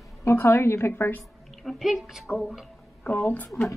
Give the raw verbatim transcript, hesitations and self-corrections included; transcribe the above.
What color did you pick first? I picked gold. Gold.